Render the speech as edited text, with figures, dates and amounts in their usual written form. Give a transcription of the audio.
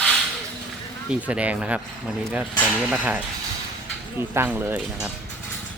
ที่แสดงนะครับวันนี้ก็ตอนนี้มาถ่าย ที่ตั้งเลยนะครับ